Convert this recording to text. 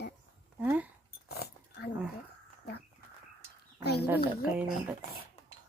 ഏ? ഉണ്ട്, കയ്യിലുണ്ട്.